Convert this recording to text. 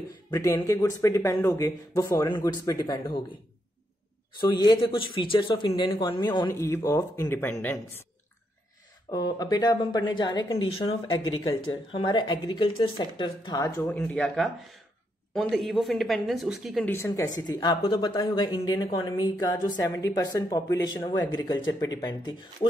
Britain के goods पे depend हो गए, वो फॉरेन गुड्स पे डिपेंड हो गए। सो ये थे कुछ features of Indian economy on eve of independence. अब बेटा अब हम पढ़ने जा रहे हैं condition of agriculture. हमारा एग्रीकल्चर सेक्टर था जो इंडिया का on the eve of independence, उसकी कंडीशन कैसी थी आपको तो पता ही होगा। इंडियन इकोनॉमी का जो 70% पॉपुलेशन है वो एग्रीकल्चर पे डिपेंड थी। उस